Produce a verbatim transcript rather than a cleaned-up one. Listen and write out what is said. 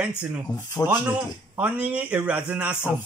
Nti no, ɔno Unfortunately. ɔne nye Ewuradze n'asɛm.